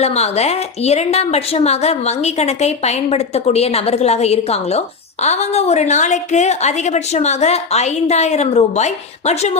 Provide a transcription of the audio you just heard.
மூலமாக இரண்டாம் பட்சமாக வங்கி கணக்கை பயன்படுத்தக்கூடிய நபர்களாக இருக்காங்களோ அவங்க ஒரு நாளைக்கு அதிகபட்சமாக 5000 ரூபாய் மற்றும்